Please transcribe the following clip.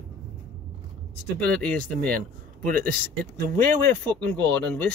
Stability is the main. But the way we're fucking going and we're